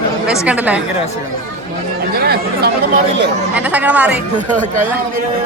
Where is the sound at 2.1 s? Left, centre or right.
Right.